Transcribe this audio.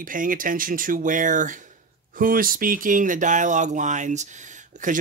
Paying attention to who is speaking, the dialogue lines, because